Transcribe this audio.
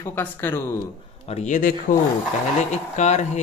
Focus करो। और ये देखो, पहले एक कार है।